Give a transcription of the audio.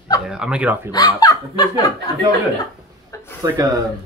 Yeah, I'm going to get off your lap. It feels good. It felt good. It's like a...